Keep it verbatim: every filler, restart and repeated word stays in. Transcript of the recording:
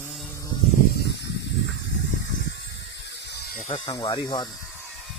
देखो संगवारी हो।